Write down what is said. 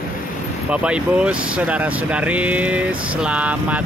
Bapak Ibu, saudara-saudari, selamat